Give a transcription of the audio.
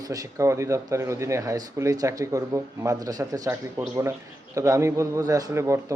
শিক্ষা অধিদপ্তরের অধীনে হাই স্কুলেই চাকরি করব, মাদ্রাসাতে চাকরি করব না। তবে আমি বলবো যে আসলে বর্তমান।